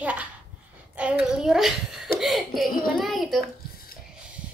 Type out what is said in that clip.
Ya, air liur kayak gimana gitu.